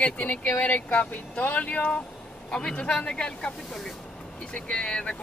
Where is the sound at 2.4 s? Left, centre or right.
Left.